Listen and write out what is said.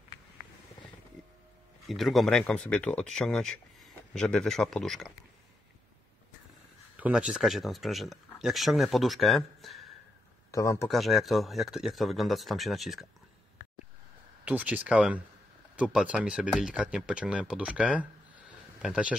I drugą ręką sobie tu odciągnąć, żeby wyszła poduszka. Tu naciskacie tą sprężynę. Jak ściągnę poduszkę, to Wam pokażę, jak to wygląda, co tam się naciska. Tu wciskałem, tu palcami sobie delikatnie pociągnąłem poduszkę. Pamiętajcie,